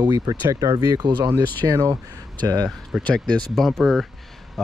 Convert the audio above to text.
We protect our vehicles on this channel to protect this bumper.